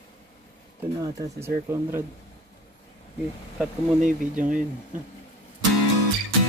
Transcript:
Ito na ata si Sir Conrad. Okay, cut ko muna yung video ngayon.